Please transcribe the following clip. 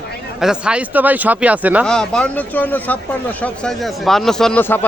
আচ্ছা, সাইজ তো ভাই সবই আছে না? হ্যাঁ, 52, 54, 56 সব সাইজ আছে। 52, 54, 56।